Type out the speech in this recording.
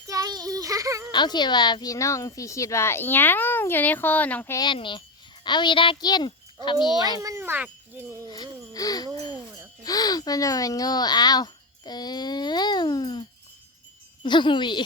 ใจอีหยัง เอาคิดว่าพี่น้องสิคิดว่าอิหยังอยู่ในคอน้องแพนนี่ เอาวีดากิน โอ้ คำใหญ่ ย มันหมัดอยู่นี่ มันงูดอก มันเป็นงูอ้าว เออ น้องวี